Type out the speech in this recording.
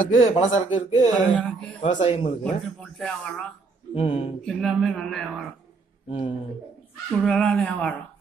இருக்கு, பலசரக்கு இருக்கு, விவசாயம் இருக்கு, மொட்டை வியாபாரம் எல்லாமே நல்ல வியாபாரம், கூடுதலான வியாபாரம்.